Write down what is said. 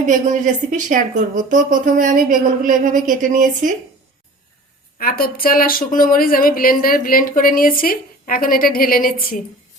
বেগুনের recipe share করব। তো প্রথমে আমি বেগুনগুলো এভাবে কেটে নিয়েছি। আতপ চাল আর শুকনো মরিচ আমি ব্লেন্ডারে ব্লেন্ড করে নিয়েছি। এখন এটা ঢেলে নিচ্ছি।